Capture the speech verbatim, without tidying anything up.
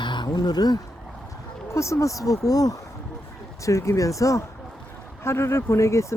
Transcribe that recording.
아, 오늘은 코스모스 보고 즐기면서 하루를 보내겠습니다.